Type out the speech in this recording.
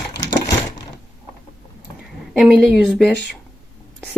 Emily 101.